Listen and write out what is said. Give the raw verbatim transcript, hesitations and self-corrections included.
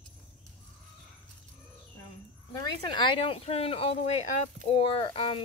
Um, the reason I don't prune all the way up or um,